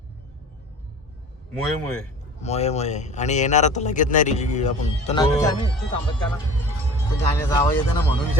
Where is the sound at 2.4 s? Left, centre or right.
Centre.